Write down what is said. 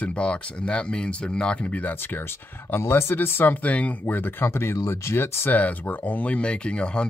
In box, and that means they're not going to be that scarce. Unless it is something where the company legit says we're only making 100.